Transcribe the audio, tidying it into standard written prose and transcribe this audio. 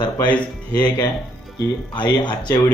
Surprise हे एक आहे की आई आजच्या व्हिडिओ.